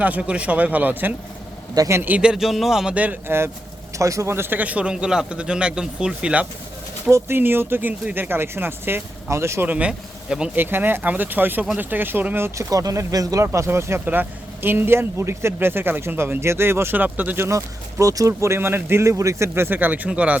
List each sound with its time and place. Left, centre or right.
0.0 s speech: centre
2.3 s speech: centre
2.9 s speech: right
3.9 s a man's voice: right; by 6.5 s centre
7.1 s speech: right
9.6 s speech: centre
10.5 s speech: right
12.5 s speech: right
13.4 s speech: right
17.5 s speech: right; by 20.4 s centre